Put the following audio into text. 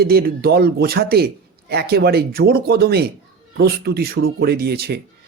দল গোছাতে একেবারে জোর কদমে প্রস্তুতি শুরু করে দিয়েছে।